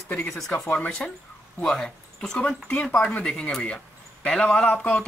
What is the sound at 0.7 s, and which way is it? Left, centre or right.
Speech, centre.